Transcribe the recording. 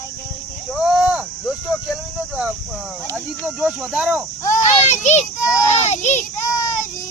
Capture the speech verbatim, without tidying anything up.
જો દોસ્તો, કેલ્વિનનો અજીતનો જોશ વધારો. અજીત, અજીત.